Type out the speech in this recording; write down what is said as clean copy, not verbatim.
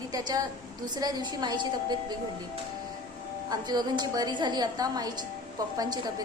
त्याच्या दुसऱ्या दिवशी माईची तब्येत बिघडली. आमच्या दोघांची बरी झाली, आता माईची पप्पांची तब्येत.